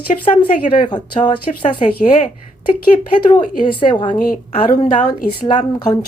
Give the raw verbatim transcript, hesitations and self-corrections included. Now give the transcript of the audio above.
십삼 세기를 거쳐 십사 세기에 특히 페드로 일 세 왕이 아름다운 이슬람 건축